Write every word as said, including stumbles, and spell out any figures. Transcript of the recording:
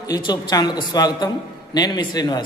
YouTube ఛానల్కు స్వాగతం. నేను మీ శ్రీనివాస్.